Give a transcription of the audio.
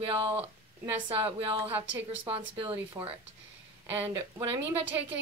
We all mess up. We all have to take responsibility for it. And what I mean by taking